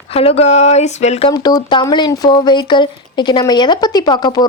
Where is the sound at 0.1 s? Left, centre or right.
Left.